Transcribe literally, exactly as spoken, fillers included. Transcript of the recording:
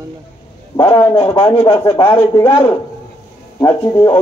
برای مهربانی بس بار دیگر نچی۔